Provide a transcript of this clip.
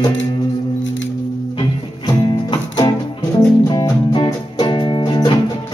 (no speech)